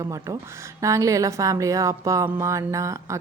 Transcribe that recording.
மாட்டோம். நாங்களே எல்லாம் ஃபேமிலியாக அப்பா, அம்மா, அண்ணா,